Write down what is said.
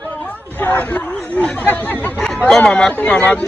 Come mama, come mama.